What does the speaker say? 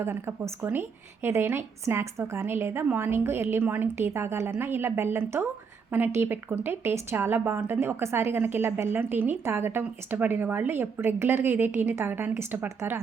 కనుక పోసుకొని ఏదైనా స్నాక్స్తో కానీ లేదా early morning tea తాగాలన్నా ఇలా బెల్లంతో మనం టీ పెట్టుకుంటే టేస్ట్ చాలా బాగుంటుంది. ఒకసారి కనుక ఇలా బెల్లం టీని తాగటం ఇష్టపడిన వాళ్ళు ఎప్పుడు రెగ్యులర్గా ఇదే టీని తాగడానికి ఇష్టపడతారు.